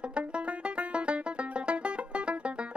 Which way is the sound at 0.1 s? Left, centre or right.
Right.